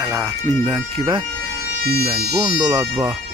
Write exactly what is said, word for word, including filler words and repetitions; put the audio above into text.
Belát mindenkibe, minden gondolatba.